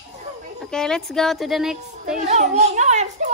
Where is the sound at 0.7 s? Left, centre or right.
Centre.